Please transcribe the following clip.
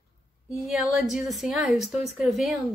E ela diz assim, ah, eu estou escrevendo.